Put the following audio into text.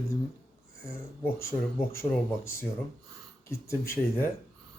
Dedim, boksör olmak istiyorum. Gittim şeyde.